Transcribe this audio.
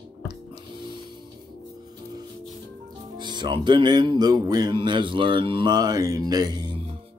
Something in the wind has learned my name.